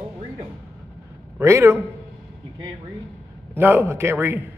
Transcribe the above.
Read them. Read them? You can't read? No, I can't read.